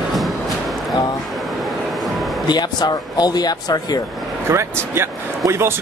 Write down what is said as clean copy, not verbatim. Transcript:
All the apps are here. Correct, yeah. What you've also